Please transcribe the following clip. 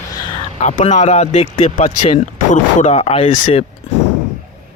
আপনারা দেখতে পাচ্ছেন ফুরফুরা আইএসএফ।